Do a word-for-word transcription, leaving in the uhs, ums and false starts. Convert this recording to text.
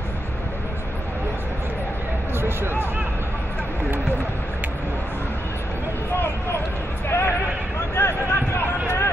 Three shirts.